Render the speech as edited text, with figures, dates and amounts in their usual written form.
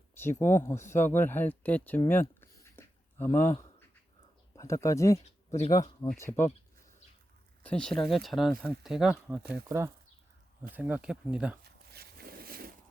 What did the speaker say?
지고 수확을 할 때쯤이면 아마 바닥까지 뿌리가 제법 튼실하게 자란 상태가 될 거라 생각해 봅니다.